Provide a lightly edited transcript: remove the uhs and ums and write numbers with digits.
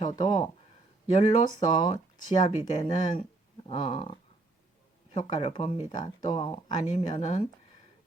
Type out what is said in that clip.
열로서 지압이 되는 효과를 봅니다. 또 아니면은